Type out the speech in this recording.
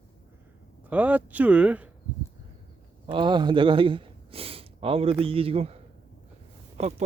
밧줄. 아, 내가 이게 아무래도 이게 지금.